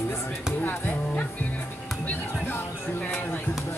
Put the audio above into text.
You have it? Yeah. Very like.